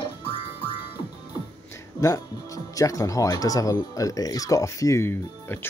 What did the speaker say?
That Jekyll and Hyde does have it's got a few